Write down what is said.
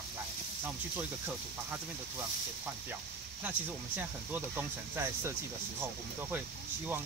来，那我们去做一个客土，把它这边的土壤给换掉。那其实我们现在很多的工程在设计的时候，我们都会希望。